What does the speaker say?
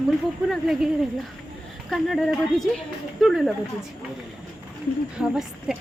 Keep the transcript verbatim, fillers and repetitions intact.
ಮುಲ್ಪ ಉಪ್ಪುನಕ್ಲೆಗ್ ಏರೆಗ್ಲ ಕನ್ನಡಲ ಗೊತ್ತಿಜಿ, ತುಳುಲ ಗೊತ್ತಿಜಿ, ಅವಸ್ಥೆ.